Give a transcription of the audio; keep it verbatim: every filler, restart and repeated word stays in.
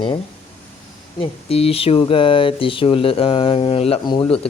Ni. Ni tisu ke, tisu uh, lap mulut.